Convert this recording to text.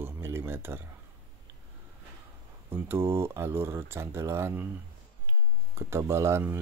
mm. Untuk alur cantelan ketebalan